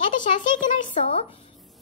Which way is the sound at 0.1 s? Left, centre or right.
Left.